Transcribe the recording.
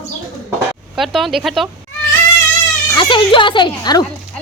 કરતો દેખાતો. આ સાઈડ જો, આ સાઈડ આરું.